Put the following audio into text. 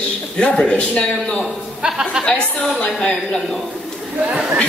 You're not British. No, I'm not. I sound like I am, but I'm not.